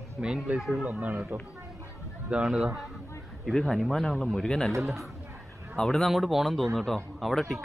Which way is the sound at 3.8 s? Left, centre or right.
Centre.